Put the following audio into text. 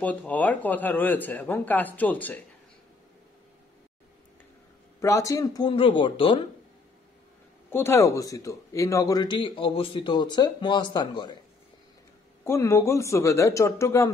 হওয়ার কথা রয়েছে এবং কাজ চলছে। প্রাচীন পুণ্ড্রবর্ধন কোথায় অবস্থিত? এই নগরীটি অবস্থিত হচ্ছে মহাস্থানগড়ে। কোন মুঘল সুবেদার চট্টগ্রাম